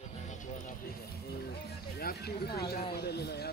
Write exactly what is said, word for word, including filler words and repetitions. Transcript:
You have three different type of them, you know. You have